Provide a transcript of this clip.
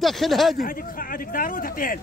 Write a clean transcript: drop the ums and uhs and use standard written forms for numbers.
دخل هذه. هذيك ضروري تعطيها.